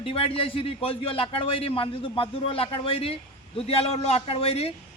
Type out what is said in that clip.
Divide చేసిరి. కోస్గి వాళ్ళు అక్కడ పోయిరి, మద్దూరు వాళ్ళు అక్కడ పోయిరి, దుద్యాల వాళ్ళు అక్కడ పోయిరి.